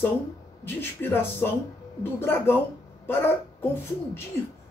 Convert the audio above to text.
De inspiração do dragão para confundir.